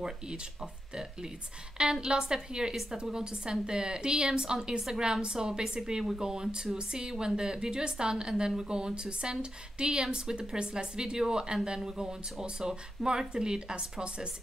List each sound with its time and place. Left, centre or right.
0.0 s a woman's voice: centre